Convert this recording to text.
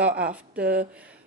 After.